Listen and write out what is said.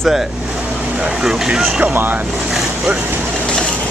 That? Groupies, come on. What?